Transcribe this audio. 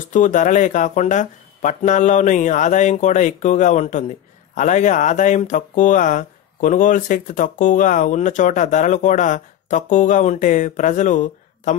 వస్తువు ధరలే కాకుండా పట్టణాల్లోని ఆదాయం కూడా ఎక్కువగా ఉంటుంది. అలాగే ఆదాయం తక్కువగా, కొనుగోలు శక్తి తక్కువగా ఉన్న చోట ధరలు కూడా తక్కువగా ఉంటే ప్రజలు తమ.